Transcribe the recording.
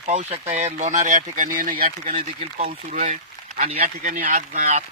पाहू शकता, हे लोणार या ठिकाणी आणि या ठिकाणी देखील पाऊस सुरू आहे आणि या ठिकाणी आज.